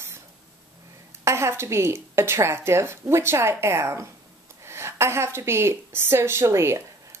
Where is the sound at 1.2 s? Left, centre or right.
Right.